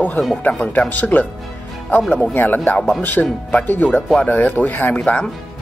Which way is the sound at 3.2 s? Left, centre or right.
Centre.